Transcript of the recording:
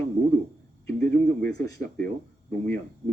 모두 김대중 정부에서 시작되어 노무현,